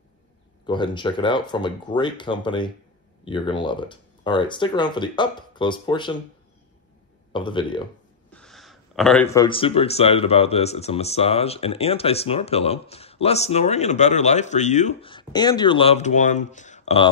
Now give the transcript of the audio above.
Go ahead and check it out from a great company. You're gonna love it. All right, stick around for the up close portion of the video. All right, folks, super excited about this. It's a massage and anti-snore pillow. Less snoring and a better life for you and your loved one.